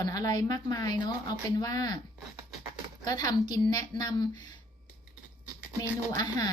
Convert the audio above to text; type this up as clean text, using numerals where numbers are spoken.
อะไรมากมายเนาะเอาเป็นว่า ก็ทำกินแนะนำ เมนูอาหาร